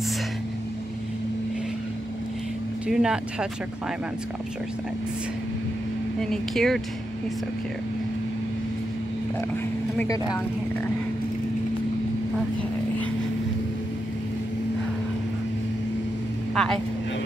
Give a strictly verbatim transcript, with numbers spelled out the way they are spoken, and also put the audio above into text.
Do not touch or climb on sculpture six. Isn't he cute? He's so cute. So let me go down here. Okay. Hi.